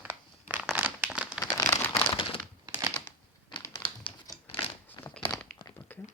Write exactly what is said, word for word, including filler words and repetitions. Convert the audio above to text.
Ось такий пакет.